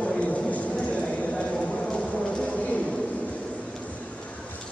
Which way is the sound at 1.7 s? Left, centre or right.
Centre.